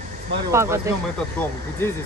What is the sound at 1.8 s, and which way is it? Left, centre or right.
Speech, centre.